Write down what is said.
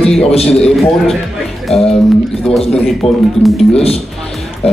Obviously the airport. If there wasn't an airport, we couldn't do this.